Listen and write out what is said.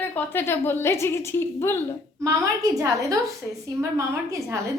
কথাটা বললে, এটা কি ঠিক বললো? মামার কি ঝালে ধরছে? সিম্বার মামার কি ঝালে?